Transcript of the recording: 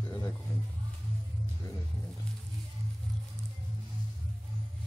Hi yona yi ku. Hi yona yi.